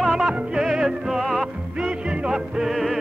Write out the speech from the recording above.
La macchietta vicino a te.